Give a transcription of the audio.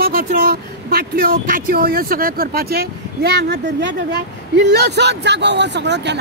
कचरो, बाटल्यो, काच्यो ह्यो सगळें करपाचें. हे हांगा दर्या दर्या इल्लोसोच जागो हो सगळो केला.